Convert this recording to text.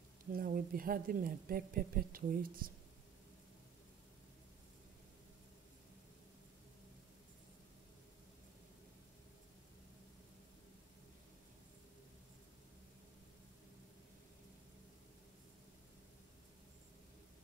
Now we'll be adding my bell pepper to it.